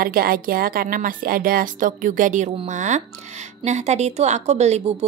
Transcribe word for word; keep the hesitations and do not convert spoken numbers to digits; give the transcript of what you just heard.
Harga aja karena masih ada stok juga di rumah. Nah, tadi itu aku beli bubuk.